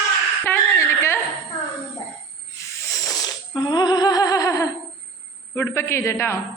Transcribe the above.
നിനക്ക് ഉടുപ്പൊക്കെ ഇതട്ടോ.